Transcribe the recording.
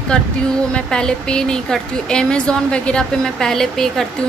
करती हूँ, मैं पहले पे नहीं करती हूँ। अमेज़ोन वगैरह पे मैं पहले पे करती हूँ।